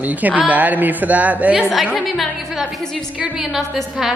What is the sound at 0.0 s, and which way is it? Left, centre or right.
A woman's voice, right.